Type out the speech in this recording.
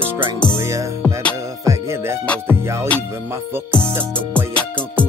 Strangle, yeah. Matter of fact, yeah, that's most of y'all. Even my fucking self, the way I come through.